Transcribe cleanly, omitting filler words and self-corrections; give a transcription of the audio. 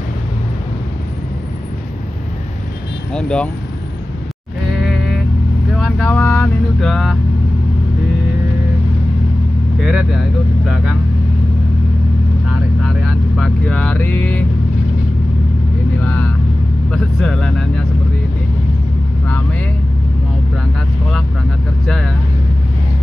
Ayo dong. Oke, kawan-kawan, ini udah di geret ya, itu di belakang. Tarik-tarikan di pagi hari. Inilah perjalanannya seperti ini. Rame, mau berangkat sekolah, berangkat kerja ya.